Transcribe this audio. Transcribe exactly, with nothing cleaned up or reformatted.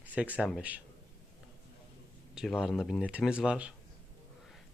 seksen beş civarında bir netimiz var.